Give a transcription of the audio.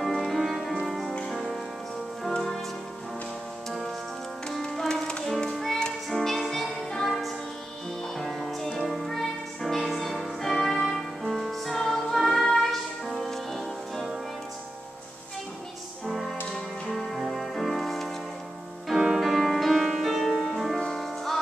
To find. But different isn't naughty, different isn't bad. So why should being different make me sad?